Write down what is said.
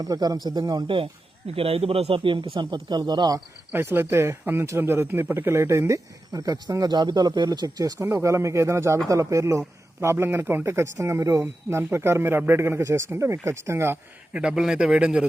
ప్రకారం సిద్ధంగా ఉంటే మీకు రైతు భరోసా, పిఎం కిసాన్ పథకాల ద్వారా పైసలు అయితే అందించడం జరుగుతుంది. ఇప్పటికే లేట్ అయింది. మరి ఖచ్చితంగా జాబితాలో పేర్లు చెక్ చేసుకోండి. ఒకవేళ మీకు ఏదైనా జాబితాలో పేర్లు ప్రాబ్లం కనుక ఉంటే ఖచ్చితంగా మీరు దాని ప్రకారం మీరు అప్డేట్ కనుక చేసుకుంటే మీకు ఖచ్చితంగా ఈ డబ్బులను అయితే వేయడం జరుగుతుంది.